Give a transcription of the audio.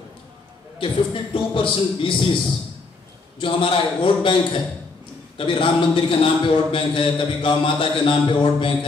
कि 52% BCs जो हमारा वोट बैंक है, कभी राम मंदिर के नाम पे वोट बैंक है, कभी गौ माता के नाम पे वोट बैंक।